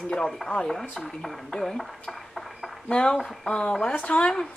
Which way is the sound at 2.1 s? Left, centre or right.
Centre.